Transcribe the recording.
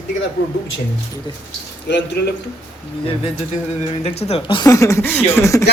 দিকে তার পুরো ডুবছে না। এগুলো তুলে একটু। নিজের বেজ্জতি হতে দেবেন, দেখছো তো?